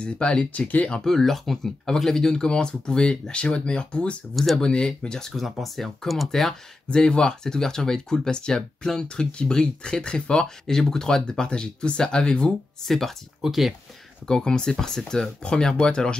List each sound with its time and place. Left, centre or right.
0.0 s speech: left
0.5 s speech: left
0.9 s speech: centre
5.3 s speech: centre
6.9 s speech: centre
12.8 s speech: centre
13.4 s speech: centre
14.2 s speech: centre